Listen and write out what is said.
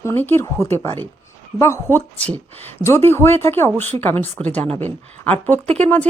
অনেকের হতে পারে বা হচ্ছে। যদি হয়ে থাকে অবশ্যই কমেন্টস করে জানাবেন। আর প্রত্যেকের মাঝে।